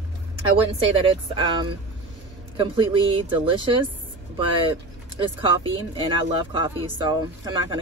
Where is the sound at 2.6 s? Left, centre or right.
Centre.